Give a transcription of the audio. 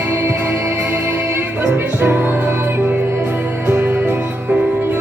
Поспішаєш.